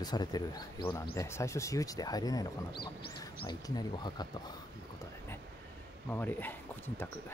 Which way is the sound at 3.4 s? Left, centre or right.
Centre.